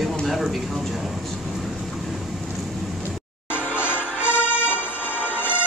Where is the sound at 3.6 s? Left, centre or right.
Left.